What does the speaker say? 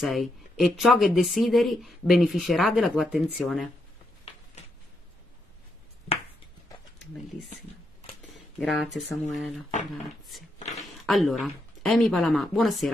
Sei e ciò che desideri beneficerà della tua attenzione. Bellissima. Grazie Samuela, grazie. Allora, Emi Palamà, buonasera.